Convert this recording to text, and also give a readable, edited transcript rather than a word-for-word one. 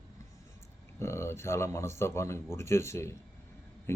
చాలా మనస్తాపానికి గురి చేసి.